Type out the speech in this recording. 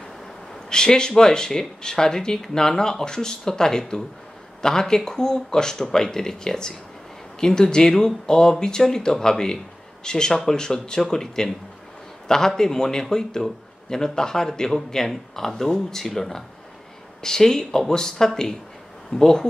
শেষ বয়সে শারীরিক নানা অসুস্থতা হেতু তাহাকে খুব কষ্ট পাইতে দেখিয়াছি, কিন্তু যেরূপ অবিচলিতভাবে সে সকল সহ্য করিতেন, তাহাতে মনে হইত যেন তাহার দেহজ্ঞান আদৌ ছিল না। সেই অবস্থাতেই বহু।